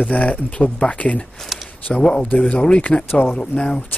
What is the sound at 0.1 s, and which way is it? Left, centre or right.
Speech, left.